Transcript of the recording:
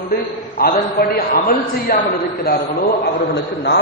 அதன்படி அமல் செய்யாமல் இருக்கிறார்களோ அவர்களுக்கு.